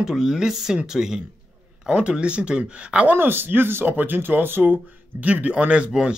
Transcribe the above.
To listen to him. I want to listen to him. I want to use this opportunity to also give the Honest Bunch.